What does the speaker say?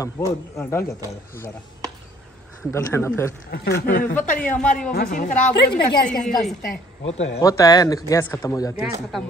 वो डल जाता है दोबारा। डल है ना फिर। पता नहीं हमारी वो मशीन खराब फ्रिज में गैस कैसे डाल सकता है? होता है। होता है, गैस खत्म हो जाती है उसमें। खत्म।